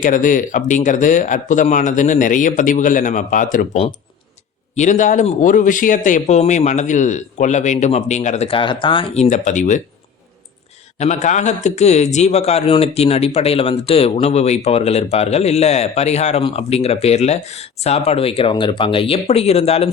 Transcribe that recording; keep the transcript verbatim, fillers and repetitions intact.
வைக்கிறது அப்படிங்கிறது அற்புதமானதுன்னு நிறைய பதிவுகளில் நம்ம பார்த்துருப்போம். இருந்தாலும் ஒரு விஷயத்தை எப்போவுமே மனதில் கொள்ள வேண்டும் அப்படிங்கிறதுக்காகத்தான் இந்த பதிவு. நம்ம காகத்துக்கு ஜீவகாருண்யத்தின் அடிப்படையில் வந்துட்டு உணவு வைப்பவர்கள் இருப்பார்கள், இல்லை பரிகாரம் அப்படிங்கிற பேரில் சாப்பாடு வைக்கிறவங்க இருப்பாங்க. எப்படி இருந்தாலும்.